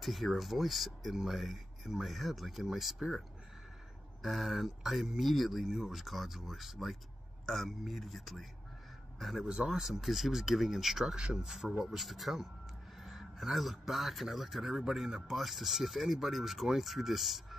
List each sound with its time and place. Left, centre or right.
0.0 s a man's voice: centre
4.2 s a man's voice: centre
11.1 s a man's voice: right
11.4 s a man's voice: centre